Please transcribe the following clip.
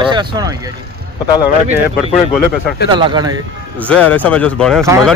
اچھا، سوہنا ہوئی گیا جی۔ پتہ لگنا کہ برفوں نے گولے پیسن۔ یہ لگنا ہے۔ ظاہر ہے، سب وجہ سے بنے۔